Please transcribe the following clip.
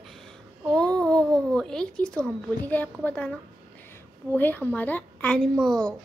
ओ हो, एक चीज़ तो हम भूल ही गए आपको बताना, वो है हमारा एनिमल।